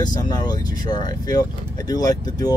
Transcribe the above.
I'm not really too sure how I feel. I do like the dual.